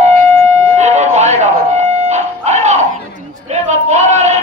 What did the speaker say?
ఏదో మాయ కాబట్టి అయినా మీకు పోరాడే.